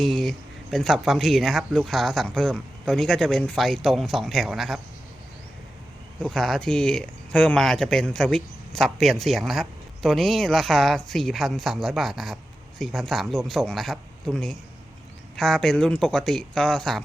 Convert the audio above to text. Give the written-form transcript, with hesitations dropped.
เป็นสับความถี่นะครับ ลูกค้าสั่งเพิ่ม ตัวนี้ก็จะเป็นไฟตรง 2 แถวนะครับ ลูกค้าที่เพิ่มมาจะเป็นสวิตช์สับเปลี่ยนเสียงนะครับ ตัวนี้ราคา 4,300 บาทนะครับ 4,300 รวมส่งนะครับ รุ่นนี้ ถ้าเป็นรุ่นปกติก็